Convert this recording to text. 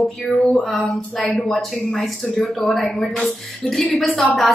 Hope you liked watching my studio tour. I know it was literally people stopped.